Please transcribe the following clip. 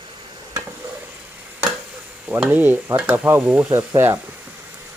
วันนี้ผัดกะเพราหมูแซ่บๆ